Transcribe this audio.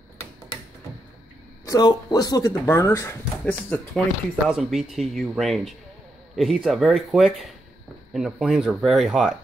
So let's look at the burners. This is a 22,000 BTU range. It heats up very quick and the flames are very hot.